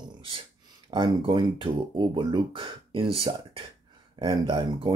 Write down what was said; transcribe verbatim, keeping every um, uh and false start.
I'm going to overlook insult, and I'm going.